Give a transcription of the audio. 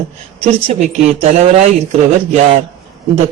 திருச்சபைக்கு தலைவராய் இருக்கிறவர் யார்? இந்த